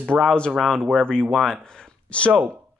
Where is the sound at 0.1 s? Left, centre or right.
Right.